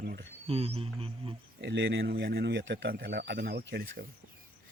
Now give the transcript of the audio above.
ನೋಡ್ರಿ. ಹ್ಞೂ ಹ್ಞೂ ಹ್ಞೂ ಹ್ಞೂ ಎಲ್ಲೇನೇನು ಏನೇನು ಎತ್ತೆತ್ತ ಅಂತೆಲ್ಲ ಅದನ್ನ ನಾವು ಕೇಳಿಸ್ಕೋಬೇಕು.